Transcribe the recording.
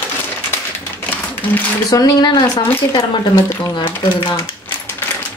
இப்படி சொன்னீங்கன்னா நான் சமைச்சே தர மாட்டேன் பார்த்துக்கோங்க. அடுத்ததுலாம்.